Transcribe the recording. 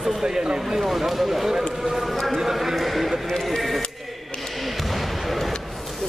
Состояние. Да. Не дотренируйся.